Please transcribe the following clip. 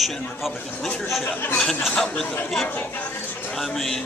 Republican leadership, but not with the people. I mean,